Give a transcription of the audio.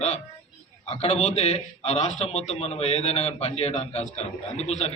అక్కడ పోతే ఆ రాష్ట్రం మొత్తం మనం ఏదైనా కానీ పని చేయడానికి ఆస్కారం ఉంది. అందుకోసం.